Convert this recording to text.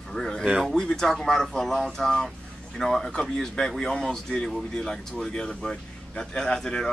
For real. Yeah. You know, we've been talking about it for a long time. You know, a couple years back, we almost did it where we did like a tour together, but after that.